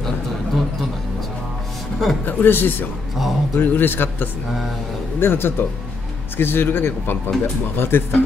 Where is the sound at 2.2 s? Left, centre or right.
Left.